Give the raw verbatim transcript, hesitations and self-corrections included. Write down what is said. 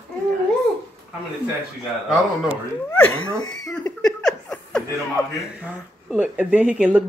How many tats you got? I don't know. I don't know. You did them out here? Huh? Look, and then he can look.